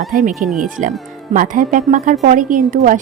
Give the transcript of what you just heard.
মাথায় মেখে নিয়েছিলাম। মাথায় প্যাক মাখার পরে কিন্তু।